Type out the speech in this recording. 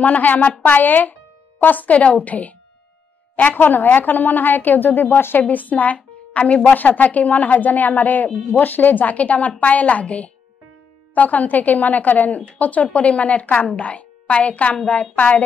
মনে হয় আমার পায়ে কচকইরা উঠে। এখনো মনে হয় কেউ যদি বসে বিছনায়, আমি বসা থাকি, মনে হয় জানি আমারে বসলে জাকিটা আমার পায়ে লাগে। তখন থেকেই মনে করেন প্রচুর পরিমাণের কামড়ায়, পায়ে কামড়ায়, পায়ের।